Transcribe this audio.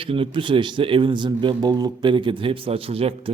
Günlük bir süreçte evinizin bolluk, bereketi hepsi açılacaktır.